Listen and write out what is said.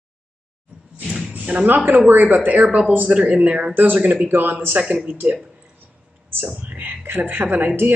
And I'm not going to worry about the air bubbles that are in there. Those are going to be gone the second we dip. So I kind of have an idea.